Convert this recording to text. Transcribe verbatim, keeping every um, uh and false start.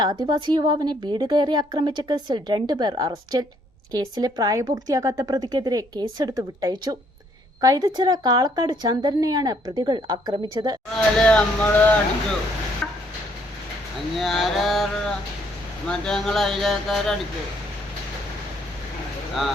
ആദിവാസി യുവാവിനെ വീട് കയറി ആക്രമിച്ച കേസിൽ രണ്ടുപേർ അറസ്റ്റിൽ. കേസിലെ പ്രായപൂർത്തിയാകാത്ത പ്രതിക്കെതിരെ കേസെടുത്ത് വിട്ടയച്ചു. കൈതച്ചിറ കാളക്കാട് ചന്ദ്രനെയാണ് പ്രതികൾ ആക്രമിച്ചത്. അതില് നമ്മള് അടിച്ചു. അഞ്ഞാര മറ്റേ ഞങ്ങൾ അതിലേക്കാരടിച്ചു. ആ.